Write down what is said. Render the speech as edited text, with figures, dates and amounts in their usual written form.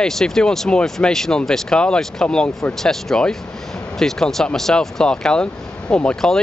Okay, so if you do want some more information on this car, like to come along for a test drive, please contact myself, Clark Allen, or my colleague.